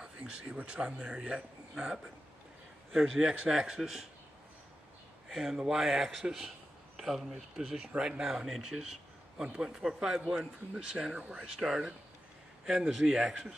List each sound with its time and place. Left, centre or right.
0.0 s a sound: centre
0.6 s speech: centre
5.3 s speech: centre